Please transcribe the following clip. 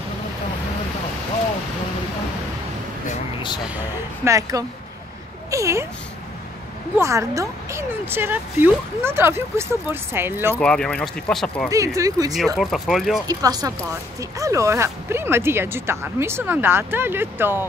Ecco. E guardo e non c'era più, non trovo più questo borsello. E qua abbiamo i nostri passaporti. Dentro di cui il mio portafoglio. I passaporti. Allora, prima di agitarmi sono andata e gli ho detto: